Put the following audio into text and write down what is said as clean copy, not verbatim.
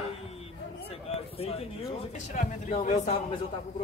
E Fake news. Estiramento ali. Não, mas eu tava com.